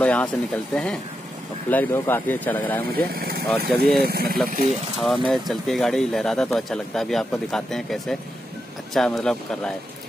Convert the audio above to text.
तो यहाँ से निकलते हैं और फ्लैग देखो काफ़ी अच्छा लग रहा है मुझे। और जब ये मतलब कि हवा में चलती है गाड़ी लहराता तो अच्छा लगता है। अभी आपको दिखाते हैं कैसे अच्छा मतलब कर रहा है।